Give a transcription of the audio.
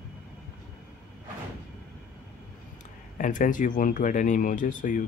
And friends, you want to add any emojis, so you